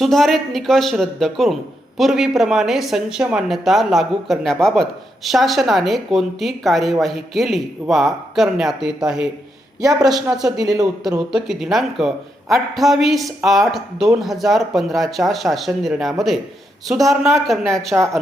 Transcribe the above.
सुधारित निकष रद्द करून पूर्वीप्रमाणे संच मान्यता लागू करण्याबाबत शासनाने कोणती कार्यवाही केली वा करण्यात येत आहे? या प्रश्नाचं दिलेलं उत्तर होतं की दिनांक 28/8/2015च्या शासन निर्णयामध्ये सुधारणा करण्याच्या.